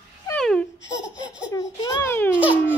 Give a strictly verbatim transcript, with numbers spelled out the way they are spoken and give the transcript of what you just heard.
Mm. Mm.